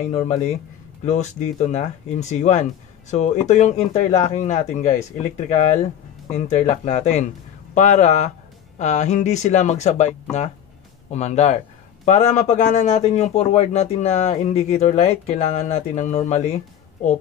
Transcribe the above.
Normally close dito na MC1. So ito yung interlocking natin guys, electrical interlock natin para hindi sila magsabay na umandar. Para mapagana natin yung forward natin na indicator light, kailangan natin ng normally open.